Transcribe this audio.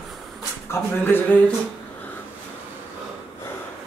काफी भयंकर जगह है ये तो।